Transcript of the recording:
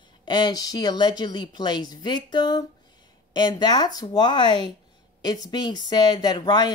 And she allegedly plays victim. And that's why it's being said that Ryan